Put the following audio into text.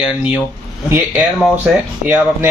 Air neo, ये air mouse है, ये आप अपने।